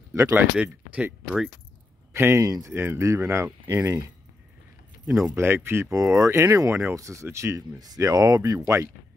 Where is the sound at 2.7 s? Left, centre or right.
Right.